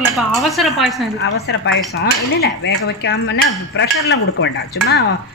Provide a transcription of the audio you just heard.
இப்போ அவசர பாயசம் இது. அவசர பாயசம். இல்லை இல்லை, வேக வைக்காமன்னா ப்ரெஷர்லாம் கொடுக்க வேண்டாம், சும்மா.